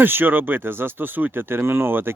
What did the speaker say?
Що робити? Застосуйте терміново такі.